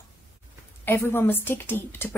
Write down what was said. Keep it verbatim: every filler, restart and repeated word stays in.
Everyone must dig deep to